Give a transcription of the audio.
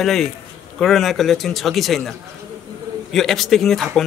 कोरोनाको लक्षण छ कि छैन यो एप्सदेखि नै थाहा पाउन।